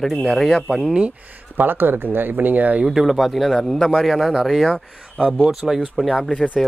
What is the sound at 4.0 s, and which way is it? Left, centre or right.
Speech, centre.